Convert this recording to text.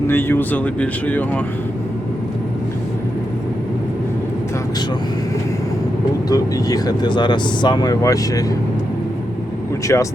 Не юзали більше його. Так що буду їхати зараз, самий важчий участок.